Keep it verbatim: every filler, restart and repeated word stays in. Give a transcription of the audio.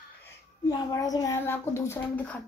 यहाँ बड़ा सा मैं, मैं आपको दूसरा भी दिखाता।